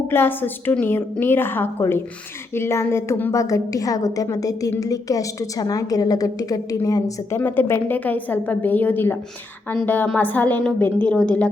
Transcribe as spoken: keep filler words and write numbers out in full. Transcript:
ಗ್ಲಾಸಷ್ಟು ನೀರು ನೀರು ಹಾಕ್ಕೊಳ್ಳಿ. ಇಲ್ಲಾಂದರೆ ತುಂಬ ಗಟ್ಟಿ ಆಗುತ್ತೆ ಮತ್ತು ತಿನ್ನಲಿಕ್ಕೆ ಅಷ್ಟು ಚೆನ್ನಾಗಿರಲ್ಲ, ಗಟ್ಟಿ ಗಟ್ಟಿಯೇ ಅನಿಸುತ್ತೆ. ಮತ್ತು ಬೆಂಡೆಕಾಯಿ ಸ್ವಲ್ಪ ಬೇಯೋದಿಲ್ಲ ಆ್ಯಂಡ್ ಮಸಾಲೆಯೂ ಬೆಂದಿರೋದಿಲ್ಲ.